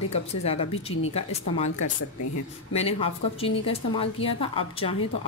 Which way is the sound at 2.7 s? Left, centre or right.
Centre.